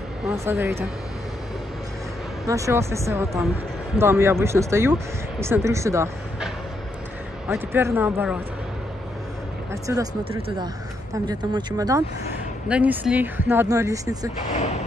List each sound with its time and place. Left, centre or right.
0.3 s speech: centre
2.4 s speech: centre
9.7 s speech: centre
14.5 s a sound: left